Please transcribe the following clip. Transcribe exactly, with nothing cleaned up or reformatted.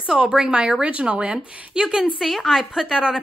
So I'll bring my original in. You can see I put that on a